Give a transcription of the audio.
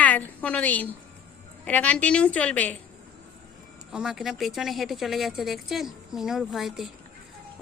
আর কোনোদিন এটা কন্টিনিউ চলবে। ওমা কিনা পেছনে হেঁটে চলে যাচ্ছে দেখছেন, মিনুর ভয়তে।